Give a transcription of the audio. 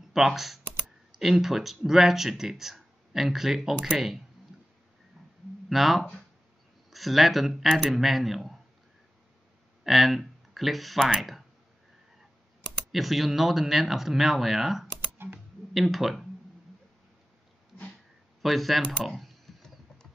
Box, input regedit and click OK. Now select the edit menu and click Find. If you know the name of the malware, input. For example,